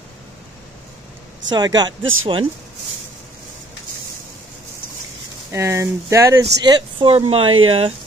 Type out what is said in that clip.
So I got this one. And that is it for my